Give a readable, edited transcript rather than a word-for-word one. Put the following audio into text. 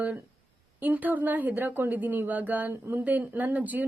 ಇಂಥವ್ರನ್ನ ಹೆದರಾಕೊಂಡಿದ್ದೀನಿ ಇವಾಗ, ಮುಂದೆ ನನ್ನ ಜೀವನ.